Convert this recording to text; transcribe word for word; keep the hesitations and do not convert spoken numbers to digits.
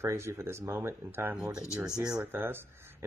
Praise you for this moment in time, Lord, that you are here with us.